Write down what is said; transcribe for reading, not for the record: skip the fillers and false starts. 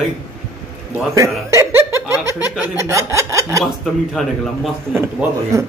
बहुत प्यारा आखिरी कलिंदा मस्त मीठा निकला, मस्त मस्त, बहुत बढ़िया।